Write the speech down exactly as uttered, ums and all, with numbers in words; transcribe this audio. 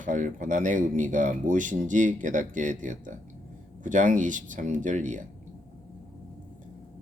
할 고난의 의미가 무엇인지 깨닫게 되었다. 구 장 이십삼 절 이하.